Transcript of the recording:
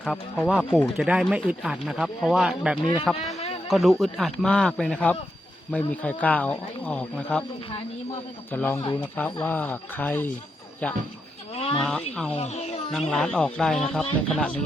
ครับ เพราะว่าปู่จะได้ไม่อึดอัดนะครับ เพราะว่าแบบนี้นะครับ ก็ดูอึดอัดมากเลยนะครับ ไม่มีใครกล้าเอาออกนะครับ จะลองดูนะครับว่าใครจะ มาเอานั่งร้านออกได้นะครับ ในขณะนี้